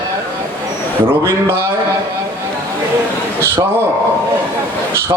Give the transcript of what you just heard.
রবিন ভাই সহ।